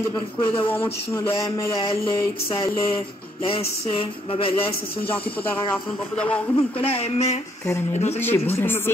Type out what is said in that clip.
Perché quelle da uomo ci sono le M, le L, XL, le S, vabbè, le S sono già tipo da ragazza, non proprio da uomo, comunque la M. Cari miei amici, buonasera.